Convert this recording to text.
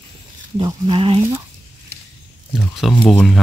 ดอกไม้เนาะ ดอกสมบูรณ์ครับ